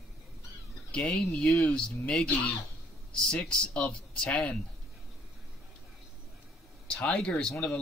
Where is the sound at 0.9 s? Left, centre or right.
Centre.